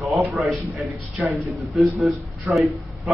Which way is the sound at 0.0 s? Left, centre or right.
Centre.